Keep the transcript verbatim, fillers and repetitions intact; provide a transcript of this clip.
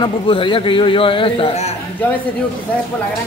Una pupusería que yo, yo esta. Yo a veces digo, quizás es por la gran